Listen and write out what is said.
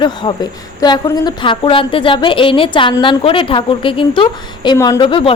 হবে। তো এখন কিন্তু ঠাকুর আনতে যাবে, এনে চান দান করে ঠাকুরকে কিন্তু এই মণ্ডপে।